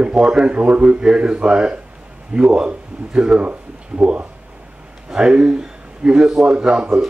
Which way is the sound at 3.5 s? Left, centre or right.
Right.